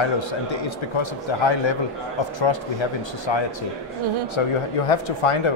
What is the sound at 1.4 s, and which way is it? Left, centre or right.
Speech, left.